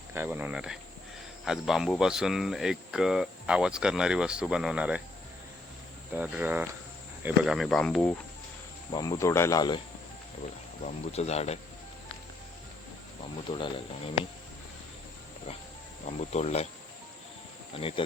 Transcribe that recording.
काय बनवणार आहे आज? बांबूपासून एक आवाज करणारी वस्तू बनवणार आहे. तर हे बघा, मी बांबू बांबू तोडायला आलो आहे. हे बघा, बांबूचं झाड आहे, बांबू तोडायला आलो आणि मी बघा बांबू तोडलाय आणि त्या.